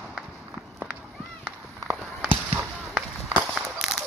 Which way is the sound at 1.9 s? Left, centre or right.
Right.